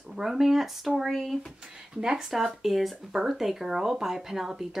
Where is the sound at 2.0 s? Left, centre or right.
Centre.